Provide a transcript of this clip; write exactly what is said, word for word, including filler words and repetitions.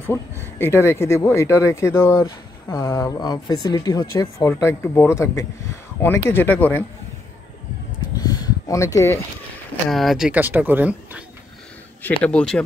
ফুল এটা রেখে দেব। এটা রেখে দেওয়ার ফেসিলিটি হচ্ছে ফলটা একটু বড় থাকবে। অনেকে যেটা করেন, অনেকে যে কাজটা করেন সেটা বলছি।